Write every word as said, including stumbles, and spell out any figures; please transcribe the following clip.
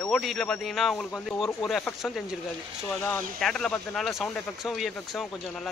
ஓடிடியில் பார்த்தீங்கன்னா உங்களுக்கு வந்து ஒரு ஒரு எஃபெக்ட்ஸும் தெரிஞ்சிருக்காது. ஸோ அதான் வந்து தேட்டரில் பார்த்ததுனால சவுண்ட் எஃபெக்ட்ஸும் விஎஃப்எக்ஸும் கொஞ்சம் நல்லா.